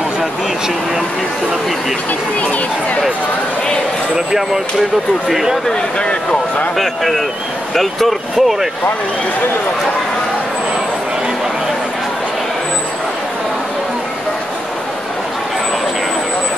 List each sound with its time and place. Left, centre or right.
4.1 s speech: centre
5.7 s speech: left
6.8 s speech: centre